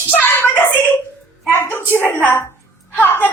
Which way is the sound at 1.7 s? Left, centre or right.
Left.